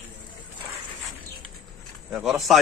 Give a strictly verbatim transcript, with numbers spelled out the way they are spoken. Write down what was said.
E agora sai.